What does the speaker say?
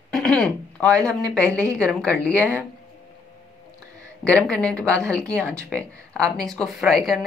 Oil हमने पहले ही गर्म कर लिया है। गर्म करने के बाद हल्की आंच पे आपने इसको फ्राई करना।